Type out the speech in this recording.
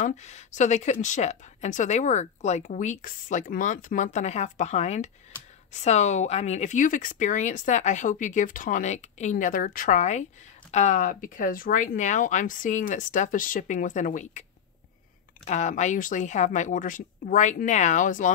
So they couldn't ship. And so they were like weeks, like month, month and a half behind. So, I mean, if you've experienced that, I hope you give Toniiq another try. Because right now I'm seeing that stuff is shipping within a week. I usually have my orders right now, as long